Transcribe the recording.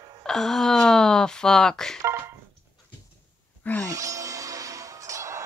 Oh, fuck. Right.